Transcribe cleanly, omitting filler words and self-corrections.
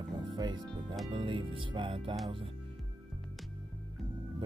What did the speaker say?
On Facebook, I believe it's 5,000.